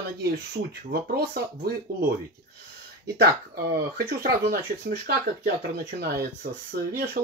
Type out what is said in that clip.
Надеюсь, суть вопроса вы уловите. Итак, хочу сразу начать с мешка, как театр начинается с вешалки.